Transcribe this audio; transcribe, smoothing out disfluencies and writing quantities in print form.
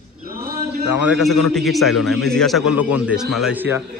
তো আমাদের কাছে কোনো টিকিট চাইলো না, এমনি জিজ্ঞাসা করলো কোন দেশ, মালয়েশিয়া।